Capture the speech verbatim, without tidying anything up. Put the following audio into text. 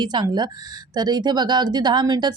चांगलं. तर इथे बघा, अगदी दहा मिनटात.